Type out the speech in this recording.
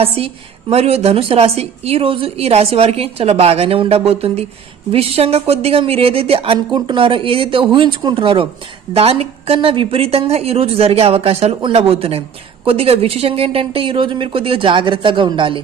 రాశి మరియు ధనుసు రాశి ఈ రోజు ఈ రాశి వారికి చాలా బాగానే ఉండబోతుంది. విశేషంగా కొద్దిగా మీరు ఏదైతే అనుకుంటున్నారో, ఏదైతే ఊహించుకుంటున్నారో దానికన్నా విపరీతంగా ఈ రోజు జరిగే అవకాశాలు ఉండబోతున్నాయి. కొద్దిగా విశేషంగా ఏంటంటే ఈ రోజు మీరు కొద్దిగా జాగ్రత్తగా ఉండాలి.